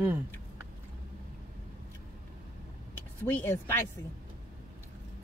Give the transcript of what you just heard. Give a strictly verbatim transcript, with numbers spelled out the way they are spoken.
Mm. Sweet and spicy.